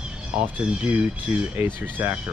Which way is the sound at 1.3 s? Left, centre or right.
Right.